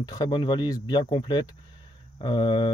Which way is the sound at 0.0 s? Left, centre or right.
Centre.